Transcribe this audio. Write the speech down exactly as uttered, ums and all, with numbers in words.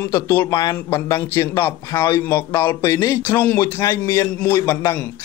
ទទួលបានបណ្ដឹងជាងដប់ ហើយមកដល់ពេលនេះក្នុងមួយថ្ងៃមានមួយបណ្ដឹង។